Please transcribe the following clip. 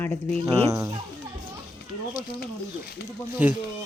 ಮಾಡಿದ್ವಿ ಇಲ್ಲಿ.